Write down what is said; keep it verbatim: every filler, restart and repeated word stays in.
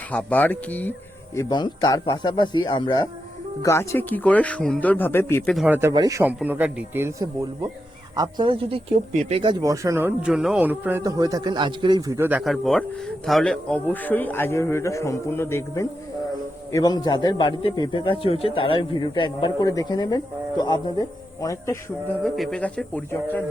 খাবার কি এবং তার পাশাপাশি আমরা গাছে কি করে সুন্দরভাবে পেঁপে ধরাতে পারি সম্পূর্ণটা ডিটেলসে বলবো। আপনারা যদি কেউ পেঁপে গাছ বসানোর জন্য অনুপ্রাণিত হয়ে থাকেন আজকের এই ভিডিও দেখার পর, তাহলে অবশ্যই আজকের ভিডিওটা সম্পূর্ণ দেখবেন এবং যাদের বাড়িতে পেঁপে গাছ রয়েছে তারা এই ভিডিওটা একবার করে দেখে নেবেন, তো আপনাদের অনেকটা সুবিধা হবে পেঁপে গাছের পরিচর্যা।